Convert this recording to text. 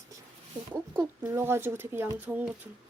꾹꾹 눌러가지고 되게 양 적은 것처럼.